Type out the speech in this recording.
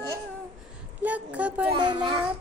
लख पडला.